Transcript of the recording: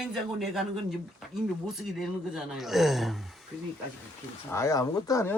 냉장고 내가는 건 이제 이미 못 쓰게 되는 거잖아요. 그러니까 아직 괜찮아. 아예 아무것도 아니야.